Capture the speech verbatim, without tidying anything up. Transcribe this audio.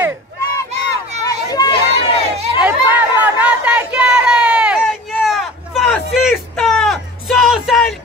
¡El pueblo no te quiere! ¡Peña fascista! ¡Sos el